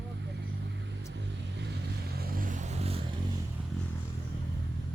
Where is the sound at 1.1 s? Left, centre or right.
Right.